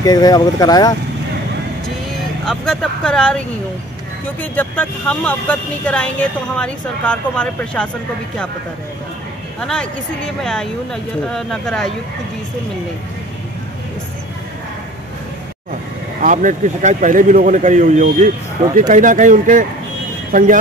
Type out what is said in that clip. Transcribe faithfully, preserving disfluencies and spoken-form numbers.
के अवगत कराया? जी, अवगत अब करा रही हूँ, क्योंकि जब तक हम अवगत नहीं कराएंगे तो हमारी सरकार को, हमारे प्रशासन को भी क्या पता रहेगा, है ना। इसीलिए मैं आई हूँ नगर आयुक्त जी से मिलने। इस आपने इसकी शिकायत पहले भी लोगों ने करी हुई होगी, क्योंकि कहीं ना कहीं उनके संज्ञान।